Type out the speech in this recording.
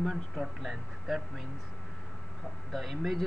Elements.length, that means the image.